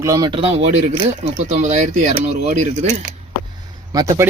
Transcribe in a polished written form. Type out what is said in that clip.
Kilometre தான் ஓடி இருக்குது. 39,200 ஓடி இருக்குது. மற்றபடி.